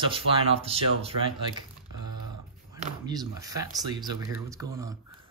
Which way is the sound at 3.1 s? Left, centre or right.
Centre.